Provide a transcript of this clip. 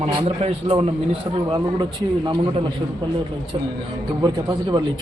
మన ఆంధ్రప్రదేశ్లో ఉన్న మినిస్టర్ వాళ్ళు కూడా వచ్చి నా ముంగట 1,00,000 రూపాయలు అట్లా ఇచ్చారు. ఎవరి కెపాసిటీ వాళ్ళు.